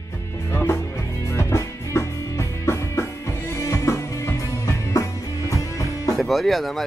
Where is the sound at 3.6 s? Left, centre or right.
Left.